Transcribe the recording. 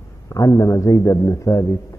علم زيد بن ثابت.